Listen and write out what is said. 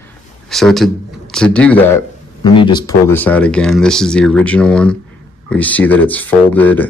So to do that, let me just pull this out again. This is the original one. We see that it's folded.